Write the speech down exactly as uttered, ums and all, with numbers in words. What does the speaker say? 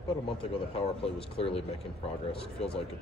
About a month ago, the power play was clearly making progress. It feels like it.